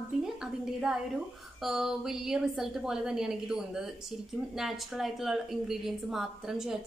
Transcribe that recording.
അതിന് അതിന്റേതായൊരു വലിയ റിസൾട്ട് പോലെ തന്നെയാണ് എനിക്ക് തോന്നുന്നത്. ശരിക്കും നാച്ചുറൽ ആയിട്ടുള്ള ഇൻഗ്രീഡിയൻസ് മാത്രം ചേർത്ത്.